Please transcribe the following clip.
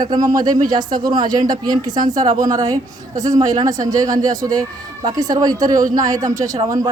कार्यक्रमामध्ये मी जास्त करून अजेंडा PM किसानचा राबवणार आहे. तसेच महिलांना संजय गांधी असू दे, बाकी सर्व इतर योजना आहेत आमच्या श्रावणबाळ.